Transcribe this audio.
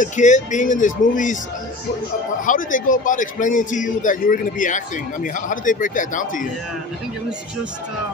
A kid being in these movies, how did they go about explaining to you that you were going to be acting? I mean, how did they break that down to you? Yeah, I think it was just.